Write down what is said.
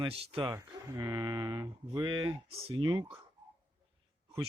Значить так, ви, Синюк, хоч.